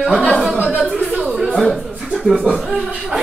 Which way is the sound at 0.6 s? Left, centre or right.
Right.